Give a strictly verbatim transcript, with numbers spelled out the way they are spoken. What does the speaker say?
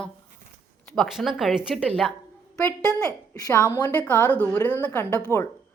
ഭക്ഷണം കഴിച്ചിട്ടില്ല. പെട്ടെന്ന് ഷാമോന്റെ കാറ് ദൂരെ നിന്ന് കണ്ടപ്പോൾ.